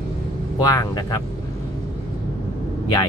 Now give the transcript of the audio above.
กว้างนะครับ ใหญ่